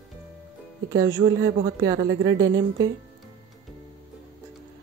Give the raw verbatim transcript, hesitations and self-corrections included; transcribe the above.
ये कैजुअल है, बहुत प्यारा लग रहा है डेनिम पे।